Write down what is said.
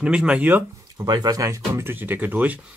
Nehme ich mal hier, wobei ich weiß gar nicht, komme ich durch die Decke durch.